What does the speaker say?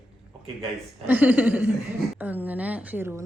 Okay guys. അങ്ങനെ ഫിറൂന്.